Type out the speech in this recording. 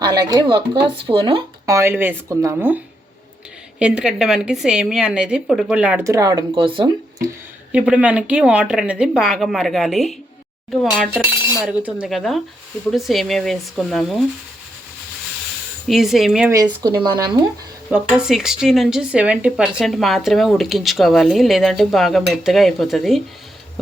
అలాగే ఒక్క spoon oil వేసుకుందాము, ఎందుకంటే మనకి సేమియా అనేది పొడి పొడిలాడుతూ రావడం కోసం. ఇప్పుడు మనకి వాటర్ అనేది బాగా మరగాలి. వాటర్ మరుగుతుంది కదా, ఇప్పుడు సేమియా వేసుకుందాము. ఈ సేమియా వేసుకుని మనము ఒక 60 నుంచి 70% మాత్రమే ఉడికించుకోవాలి, లేదంటే బాగా మెత్తగా అయిపోతుంది.